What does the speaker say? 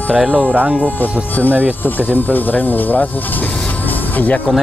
Traerlo a Durango, pues usted me ha visto que siempre lo trae en los brazos. Y ya con